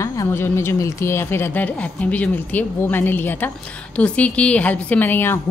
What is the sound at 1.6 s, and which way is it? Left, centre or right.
A woman's voice, centre.